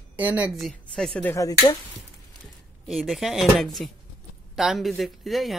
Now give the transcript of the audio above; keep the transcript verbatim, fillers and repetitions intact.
N x जी सही से दिखा दीजिए, ये देखें N x जी, टाइम भी देख लीजिए।